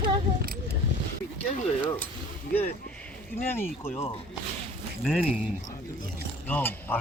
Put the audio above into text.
깨는 거예요. 이게 이면이 있고요. 면이. 요.